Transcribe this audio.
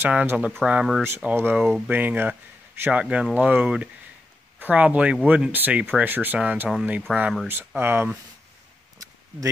Signs on the primers, although being a shotgun load, probably wouldn't see pressure signs on the primers.